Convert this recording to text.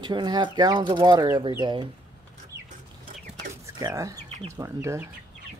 2.5 gallons of water every day. This guy is wanting to.